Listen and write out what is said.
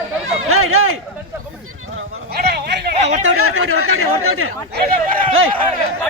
டேய் டேய், ஒருத்த விட்டு, ஒருத்த விட்டு, ஒருத்த விட்டு, ஒருத்த விட்டு. ஏய்.